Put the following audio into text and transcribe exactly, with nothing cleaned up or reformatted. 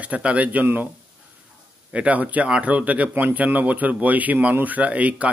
তাদের জন্য। এটা হচ্ছে আঠারো থেকে পঞ্চান্ন বছর বয়সী মানুষরা এই কাজ।